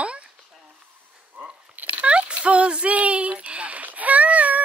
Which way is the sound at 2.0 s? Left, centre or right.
Right.